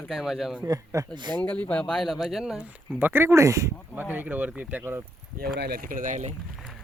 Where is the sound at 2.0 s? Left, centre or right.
Centre.